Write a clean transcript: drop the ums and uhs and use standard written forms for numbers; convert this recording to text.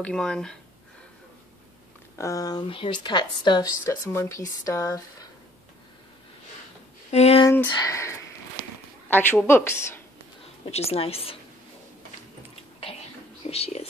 Pokemon. Here's cat stuff. She's got some One Piece stuff. And actual books, which is nice. Okay, here she is.